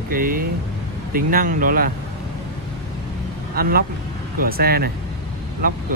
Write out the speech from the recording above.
Cái tính năng đó là unlock cửa xe này, lock cửa.